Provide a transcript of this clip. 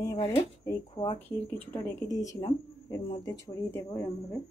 এবারে এই খোয়া ক্ষীর কিছুটা রেখে দিয়েছিলাম, এর মধ্যে ছড়িয়ে দেবো এরমভাবে।